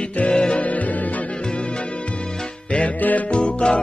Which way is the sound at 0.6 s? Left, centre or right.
Left.